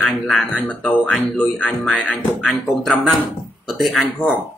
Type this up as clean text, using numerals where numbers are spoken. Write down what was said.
អញឡានអញម៉ូតូអញលុយអញម៉ែអញពុកអញកុំត្រឹមហ្នឹងប្រទេសអញផង។